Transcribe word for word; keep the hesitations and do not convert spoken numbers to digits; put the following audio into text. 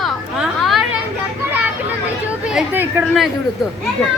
ఆ? ఆరెంజ్ ఎక్కడ యాపిల్ ఉంది చూపి. అయితే ఇక్కడ ఉన్నాయి చూడు, ఇద్దో, ఇద్దో.